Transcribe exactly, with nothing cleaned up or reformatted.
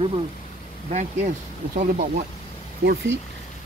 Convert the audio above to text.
River bank is. It's only about what, four feet?